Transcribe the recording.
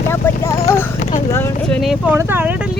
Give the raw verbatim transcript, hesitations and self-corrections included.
അതാ പടച്ചോനെ, ഫോണ് താഴെ ഇടല്ലേ.